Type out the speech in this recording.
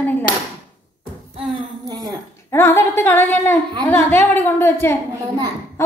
ഇല്ല. എടാ അതെടുത്ത് കളയല്ലേ, അത് അതേപടി കൊണ്ടുവച്ചേ.